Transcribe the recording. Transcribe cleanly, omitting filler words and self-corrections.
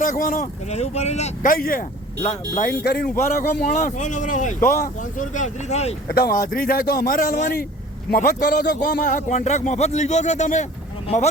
રાખવાનો. નહીં ઉભા રહેલા. કઈ છે? લાઈન કરીને ઊભા રાખો માણસ. સો નવરા હોય. તો? 500 રૂપિયા હાજરી થાય. એ તો હાજરી થાય તો અમારે હાલવાની. મફત કરો છો કોમ? આ કોન્ટ્રાક્ટ મફત લીધો છે તમે? મફત.